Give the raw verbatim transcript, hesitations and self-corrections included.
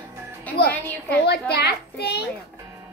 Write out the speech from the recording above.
And Look, then you can go what that up this thing? ramp.